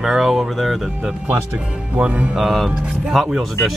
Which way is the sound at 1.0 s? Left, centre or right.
Right.